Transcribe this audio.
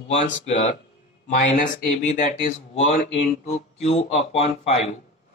1 square minus AB, that is 1 into Q upon 5.